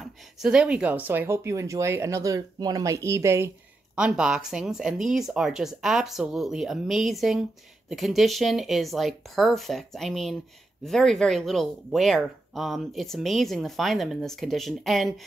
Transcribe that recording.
So there we go. So I hope you enjoy another one of my eBay unboxings. And these are just absolutely amazing. The condition is like perfect. I mean, very, very little wear. It's amazing to find them in this condition. And